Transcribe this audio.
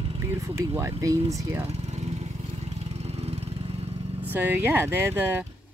Beautiful big white beans here. So yeah, they're the